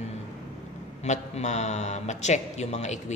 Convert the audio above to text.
ma-check yung mga equations.